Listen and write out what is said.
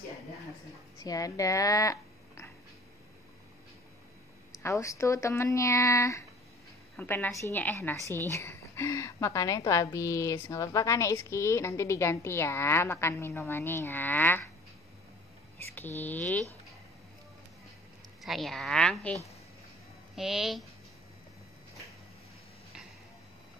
Masih ada. Haus tuh temennya. Sampai nasinya, nasi. Makanannya tuh habis. Nggak apa-apa kan ya Iski, nanti diganti ya makan minumannya ya. Iski. Sayang, hei. Hei.